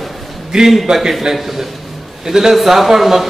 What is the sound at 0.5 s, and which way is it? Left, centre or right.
Speech, right.